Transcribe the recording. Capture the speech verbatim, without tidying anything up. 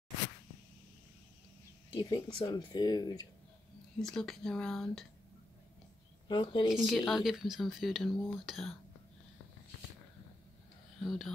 Give him some food. He's looking around. How can he see? Can get, I'll give him some food and water. Hold on.